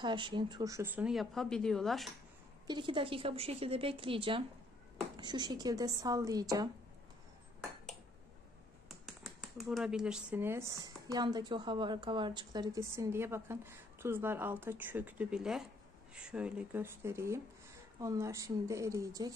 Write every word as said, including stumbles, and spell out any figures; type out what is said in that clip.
Her şeyin turşusunu yapabiliyorlar. bir iki dakika bu şekilde bekleyeceğim. Şu şekilde sallayacağım. Vurabilirsiniz. Yandaki o hava kabarcıkları gitsin diye bakın tuzlar alta çöktü bile. Şöyle göstereyim. Onlar şimdi eriyecek.